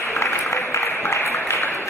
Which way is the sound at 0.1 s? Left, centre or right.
Left.